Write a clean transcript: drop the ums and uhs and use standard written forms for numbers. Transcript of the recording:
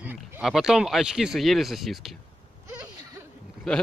А потом очки съели сосиски.